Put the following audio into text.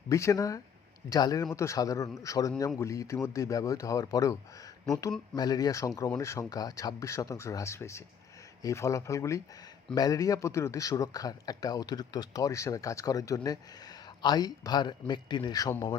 বিছানা জালের মতো সাধারণ সরঞ্জামগুলি ইতিমধ্যেই ব্যবহৃত হওয়ার পরেও নতুন ম্যালেরিয়া সংক্রমণের সংখ্যা 26% হ্রাস পেয়েছে। এই ফলাফলগুলি ম্যালেরিয়া প্রতিরোধে সুরক্ষার একটা অতিরিক্ত স্তর হিসেবে কাজ করার জন্যে আইভারমেকটিনের সম্ভাবনা।